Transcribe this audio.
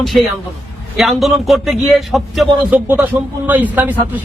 সেই আন্দোলন। এই আন্দোলন করতে গিয়ে সবচেয়ে বড় যোগ্যতা সম্পূর্ণ ইসলামী ছাত্র।